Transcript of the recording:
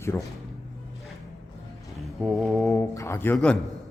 기록. 그리고 가격은